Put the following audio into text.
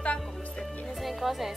Como usted quiera. No sé cómo se.